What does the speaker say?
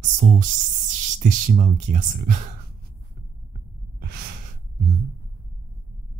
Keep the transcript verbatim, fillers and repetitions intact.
そうしてしまう気がする。うん。